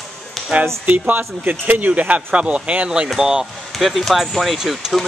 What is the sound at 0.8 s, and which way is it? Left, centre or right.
Speech, right.